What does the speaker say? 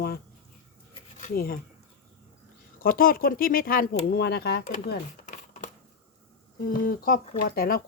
นี่ค่ะ ขอโทษคนที่ไม่ทานผงนัวนะคะ เพื่อนๆ คือครอบครัวแต่ละ